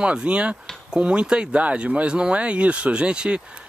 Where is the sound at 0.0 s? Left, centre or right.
Centre.